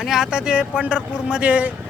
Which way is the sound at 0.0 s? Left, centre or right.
Centre.